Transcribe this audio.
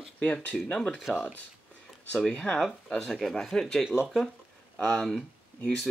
We have two numbered cards. So we have, as I get back to it, Jake Locker. He used to